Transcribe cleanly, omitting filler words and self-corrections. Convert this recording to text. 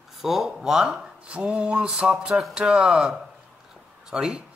So one full subtractor, sorry.